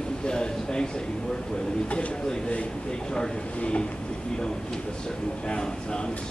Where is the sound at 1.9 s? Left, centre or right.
Left.